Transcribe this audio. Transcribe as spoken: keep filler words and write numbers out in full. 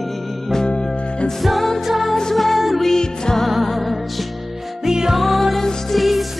And sometimes when we touch, the honesty.